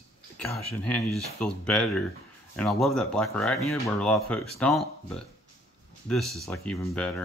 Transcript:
Gosh, in hand, he just feels better. And I love that Blackarachnia where a lot of folks don't, but this is like even better.